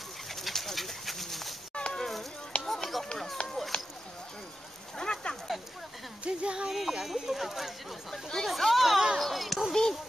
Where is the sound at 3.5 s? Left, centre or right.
Centre.